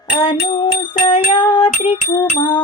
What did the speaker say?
Anusaya.